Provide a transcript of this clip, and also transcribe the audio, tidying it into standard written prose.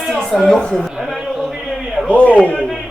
İnsan yok ya. Hemen yolladı ileriye. Oo.